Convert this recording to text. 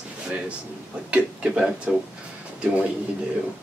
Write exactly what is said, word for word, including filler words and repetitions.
Face and like get get back to doing what you need to do.